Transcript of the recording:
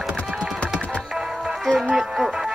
Oh.